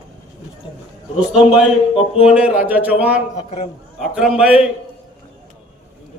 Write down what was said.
रुस्तमभाई पप्पूवाले, Raja Chavan, अक्रमभाई.